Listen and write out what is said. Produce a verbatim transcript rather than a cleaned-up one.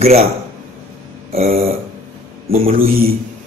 Segera uh, memenuhi.